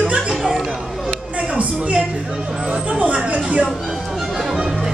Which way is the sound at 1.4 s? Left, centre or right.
Right.